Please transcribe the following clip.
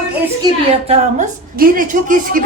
Eski bir yatağımız. Gene çok eski.